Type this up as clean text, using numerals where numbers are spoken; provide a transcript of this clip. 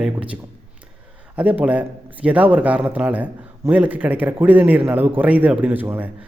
குடிச்சிக்கும். அதே போல் ஏதாவது ஒரு காரணத்தினால முயலுக்கு கிடைக்கிற குடிதண்ணீரின் அளவு குறையுது அப்படின்னு வச்சுக்கோங்களேன்.